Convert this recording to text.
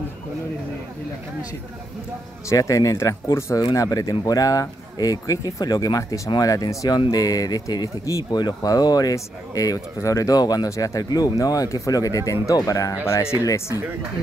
Los colores de la camiseta. Llegaste en el transcurso de una pretemporada. ¿Qué fue lo que más te llamó la atención de este equipo, de los jugadores, sobre todo cuando llegaste al club, ¿no? ¿Qué fue lo que te tentó para decirle sí?